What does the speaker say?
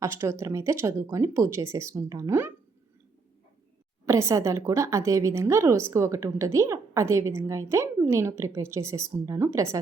అష్టోత్తరం అయితే చదువుకొని పూజ చేసేసుకుంటాను. ప్రసాదాలు కూడా అదే విధంగా రోజుకు ఒకటి ఉంటుంది. అదే విధంగా అయితే నేను ప్రిపేర్ చేసేసుకుంటాను. ప్రసాదం.